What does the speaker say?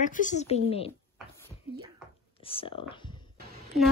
Breakfast is being made. Yeah. So now.